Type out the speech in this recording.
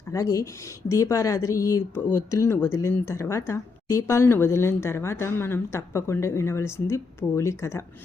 అలాగే దీపారాధన ఈ ఒత్తులను వదిలిన తర్వాత, దీపాలను వదిలిన తర్వాత మనం తప్పకుండా వినవలసింది పోలి కథ.